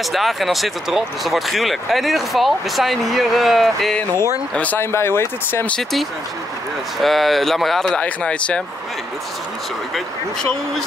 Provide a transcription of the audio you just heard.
Dagen en dan zit het erop, dus dat wordt gruwelijk. In ieder geval, we zijn hier in Hoorn. En we zijn bij, hoe heet het, Sam City? Sam City, yes. Laat maar raden, de eigenaar heet Sam. Nee, dat is dus niet zo. Ik weet, hoezo is